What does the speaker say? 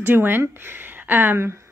Doing.